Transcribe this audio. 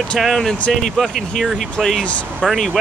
Town and Sandy Buck, and here he plays Barney.